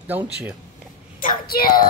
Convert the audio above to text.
Don't you? Don't you?